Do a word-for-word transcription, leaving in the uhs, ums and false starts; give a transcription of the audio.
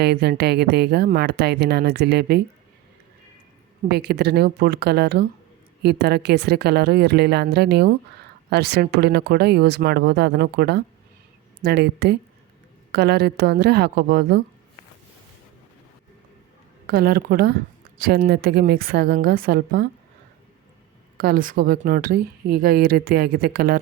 ಐದು ಗಂಟೆ ಆಗಿದೆ. ಈಗ ಮಾಡ್ತಾಯಿದ್ದೀನಿ ನಾನು ಜಿಲೇಬಿ. ಬೇಕಿದ್ದರೆ ನೀವು ಫುಡ್ ಕಲರು ಈ ಥರ ಕೇಸರಿ ಕಲರು ಇರಲಿಲ್ಲ ಅಂದರೆ ನೀವು ಅರ್ಶಿಣ ಪುಡಿನೂ ಕೂಡ ಯೂಸ್ ಮಾಡ್ಬೋದು, ಅದನ್ನು ಕೂಡ ನಡೆಯುತ್ತೆ. ಕಲರ್ ಇತ್ತು ಅಂದರೆ ಹಾಕೋಬೋದು. ಕಲರ್ ಕೂಡ ಚೆನ್ನತೆಗೆ ಮಿಕ್ಸ್ ಆಗಂಗೆ ಸ್ವಲ್ಪ ಕಲಿಸ್ಕೋಬೇಕು ನೋಡಿರಿ. ಈಗ ಈ ರೀತಿ ಆಗಿದೆ ಕಲರ್.